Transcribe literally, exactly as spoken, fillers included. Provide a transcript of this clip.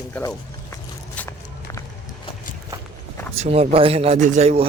કરાવું. સુમરભાઈ આજે જ આવ્યો.